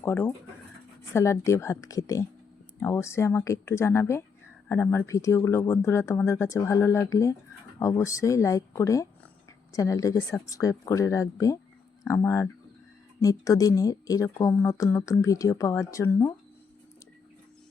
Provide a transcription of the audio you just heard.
করো স্যালাড দিয়ে ভাত খেতে, অবশ্যই আমাকে একটু জানাবে। আর আমার ভিডিওগুলো বন্ধুরা তোমাদের কাছে ভালো লাগলে অবশ্যই লাইক করে চ্যানেলটাকে সাবস্ক্রাইব করে রাখবে আমার নিত্যদিনের এরকম নতুন নতুন ভিডিও পাওয়ার জন্য।